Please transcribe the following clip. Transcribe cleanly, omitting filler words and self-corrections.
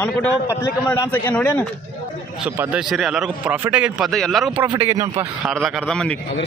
ಅನ್ಕೊಟ್ಟು ಪತ್ಲಿ ಕಮರ್ dance ಹಾಕ್ಯಾನ ನೋಡ್ಯಾನ. So ಪದ್ಧತಿ ಸರಿ ಎಲ್ಲರಿಗೂ ಪ್ರಾಫಿಟ್ ಆಗೈತೆ, ಎಲ್ಲರಿಗೂ ಪ್ರಾಫಿಟ್ ಆಗೈತೆ ನೋಡಪ್ಪ, ಅರ್ಧಕ್ಕೆ ಅರ್ಧ ಮಂದಿ.